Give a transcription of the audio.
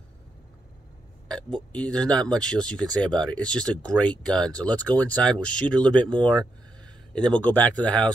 There's not much else you can say about it. It's just a great gun. So let's go inside. We'll shoot a little bit more, and then we'll go back to the house.